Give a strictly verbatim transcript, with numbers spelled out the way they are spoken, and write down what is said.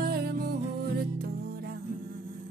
মুহূর্তরা।